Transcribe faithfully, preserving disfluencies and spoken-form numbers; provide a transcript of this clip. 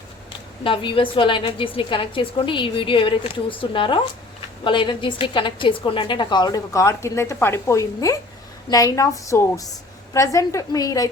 నా వ్యూవర్స్ వాళ్ళ ఎనర్జీస్ని కనెక్ట్ చేసుకోండి. ఈ వీడియో ఎవరైతే చూస్తున్నారో వాళ్ళ ఎనర్జీస్ని కనెక్ట్ చేసుకోండి. అంటే నాకు ఆల్రెడీ ఒక కార్డ్ కింద అయితే పడిపోయింది, nine of swords. Present మీరైతే.